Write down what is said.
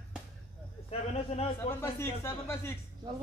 7 আছে না? 7 by 6, 7 by 6।